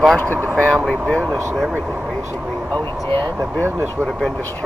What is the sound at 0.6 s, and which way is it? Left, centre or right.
Speech, centre.